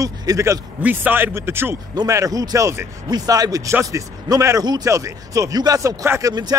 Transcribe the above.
Is because we side with the truth, no matter who tells it. We side with justice, no matter who tells it. So if you got some cracker mentality,